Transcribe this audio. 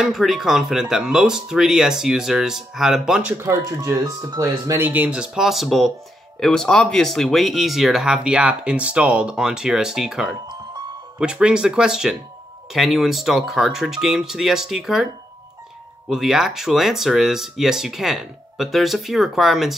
I'm pretty confident that most 3DS users had a bunch of cartridges to play as many games as possible. It was obviously way easier to have the app installed onto your SD card. Which brings the question, can you install cartridge games to the SD card? Well, the actual answer is yes, you can, but there's a few requirements.